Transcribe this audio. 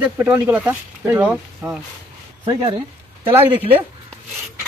देख पेट्रोल निकला था, पेट्रोल। हाँ। सही क्या रे? चला के देख ले।